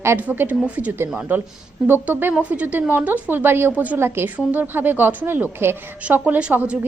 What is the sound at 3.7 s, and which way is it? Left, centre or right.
Speech, right.